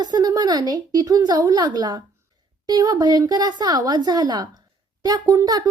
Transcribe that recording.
प्रसन्न मनाने तिथून जाऊ लागला. तेव्हा भयंकर असा आवाज झाला. त्या कुंडातून.